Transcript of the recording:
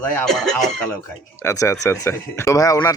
যাই, আবার আওয়ার কালেও খাই। আচ্ছা আচ্ছা আচ্ছা। তো ভাইয়া ওনার।